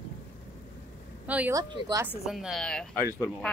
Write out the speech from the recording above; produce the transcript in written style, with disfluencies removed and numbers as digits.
Well, you left your glasses in the I just put them away.